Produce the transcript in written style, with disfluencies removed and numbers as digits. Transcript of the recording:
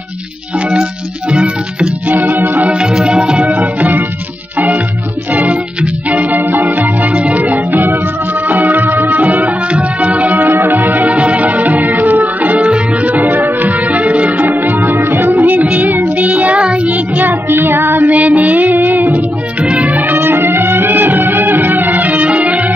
तुम्हें दिल दिया ये क्या किया मैंने।